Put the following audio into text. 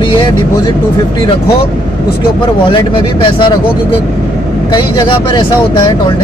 है डिपॉजिट 250 रखो, उसके ऊपर वॉलेट में भी पैसा रखो, क्योंकि कई जगह पर ऐसा होता है टोल।